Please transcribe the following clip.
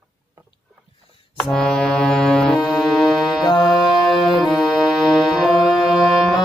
सा रे गा रे गा।